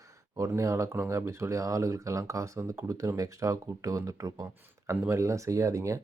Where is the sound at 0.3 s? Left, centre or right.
Right.